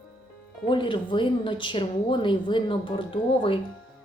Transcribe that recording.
Колір винно-червоний, винно-бордовий.